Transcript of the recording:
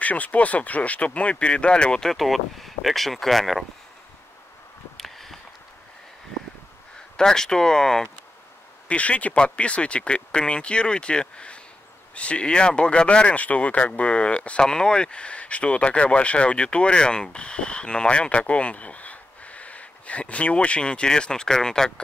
Общем, способ, чтобы мы передали вот эту вот экшн-камеру. Так что пишите, подписывайте, комментируйте. Я благодарен, что вы как бы со мной, что такая большая аудитория на моем таком не очень интересном, скажем так,